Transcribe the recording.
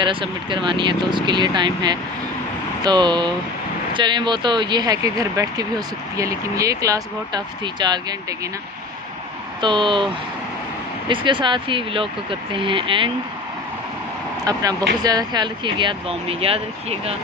Submit करवानी है तो उसके लिए टाइम है। तो चलें, वो तो ये है कि घर बैठ के भी हो सकती है, लेकिन ये क्लास बहुत टफ थी, 4 घंटे की ना। तो इसके साथ ही व्लॉग को करते हैं एंड। अपना बहुत ज़्यादा ख्याल रखिएगा, दुआओं में याद रखिएगा।